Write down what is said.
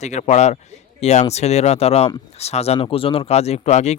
পাড়ার ইয়াং ছেলেরা তারা সাজানো কুজানোর কাজ একটু আগেই।